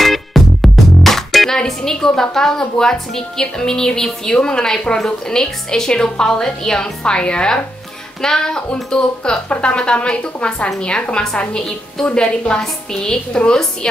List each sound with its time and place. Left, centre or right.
0.0 s music: centre
1.8 s a woman's voice: centre